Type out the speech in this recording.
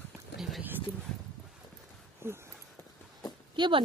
के भन्नु?